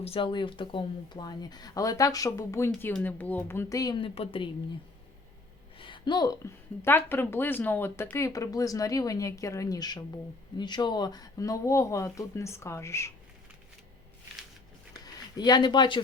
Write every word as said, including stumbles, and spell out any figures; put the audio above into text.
Взяли в такому плані. Але так, щоб бунтів не було, бунти їм не потрібні. Ну, так приблизно, от такий приблизно рівень, як і раніше був. Нічого нового тут не скажеш. Я не бачу.